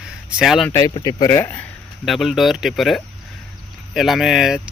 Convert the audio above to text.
Salem type tipper, double door tipper எல்லாமே.